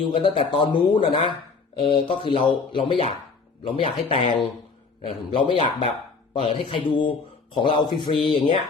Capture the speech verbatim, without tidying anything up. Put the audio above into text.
กันตั้งแต่ตอนนู้นนะนะเออก็คือเราเราไม่อยากเราไม่อยากให้แต่ง เราไม่อยากแบบเปิดให้ใครดูของเราฟรีๆอย่างเงี้ย